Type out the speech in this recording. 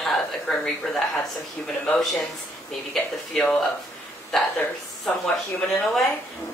Have a Grim Reaper that had some human emotions, maybe get the feel of that they're somewhat human in a way.